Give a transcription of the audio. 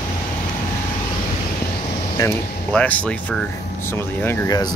And lastly, for some of the younger guys